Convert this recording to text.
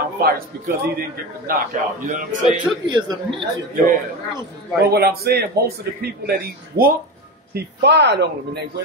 Fights because he didn't get the knockout. You know what I'm saying? But Chucky is a midget, though. Yeah. But what I'm saying, most of the people that he whooped, he fired on them, and they went.